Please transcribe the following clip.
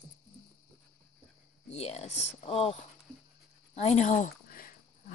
Yes. Oh, I know.